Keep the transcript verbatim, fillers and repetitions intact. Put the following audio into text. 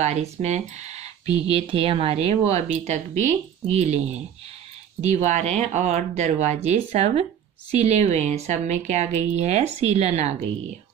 बारिश में भीगे थे हमारे, वो अभी तक भी गीले हैं। दीवारें और दरवाजे सब सिले हुए हैं, सब में क्या गई है, सीलन आ गई है।